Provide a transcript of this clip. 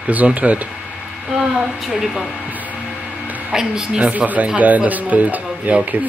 Gesundheit. Oh, Entschuldigung. Eigentlich nicht. Einfach ein geiles Bild. Mund, okay. Ja, okay.